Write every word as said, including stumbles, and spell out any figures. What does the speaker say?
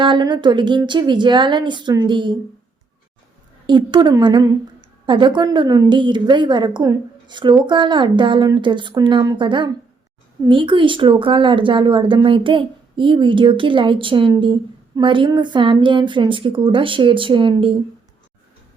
తొలగించి విజయాలనిస్తుంది. ఇప్పుడు మనం పదకొండు నుండి ఇరవై వరకు శ్లోకాల అర్థాలను తెలుసుకున్నాము కదా. మీకు ఈ శ్లోకాల అర్థాలు అర్థమైతే ఈ వీడియోకి లైక్ చేయండి మరియు మీ ఫ్యామిలీ అండ్ ఫ్రెండ్స్కి కూడా షేర్ చేయండి.